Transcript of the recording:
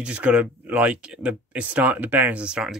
You just got to, like, the bearings are starting to